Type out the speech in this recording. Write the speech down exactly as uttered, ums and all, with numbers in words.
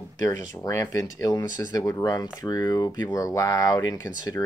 There's just rampant illnesses that would run through. People are loud, inconsiderate.